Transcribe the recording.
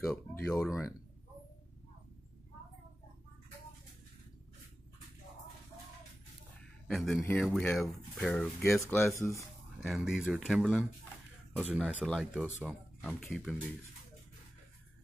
Up deodorant. And then here we have a pair of Guess glasses, and these are Timberland. Those are nice, I like those, so I'm keeping these.